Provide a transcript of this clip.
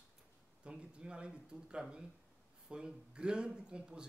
Então, Guitinho, além de tudo, para mim, foi um grande compositor.